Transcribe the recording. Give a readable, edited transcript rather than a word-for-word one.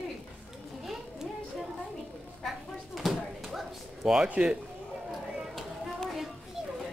She did? Yeah, she had a baby. Right before school started. Whoops. Watch it. How are you?